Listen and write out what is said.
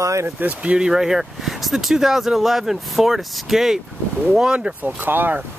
At this beauty right here. It's the 2011 Ford Escape. Wonderful car.